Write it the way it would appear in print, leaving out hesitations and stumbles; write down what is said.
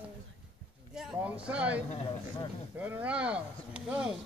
Wrong side. Turn around. Go.